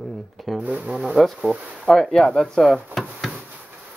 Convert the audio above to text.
And canned it and whatnot. That's cool. All right, yeah, that's.